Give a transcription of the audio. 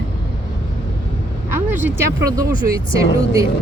Але життя продовжується, люди.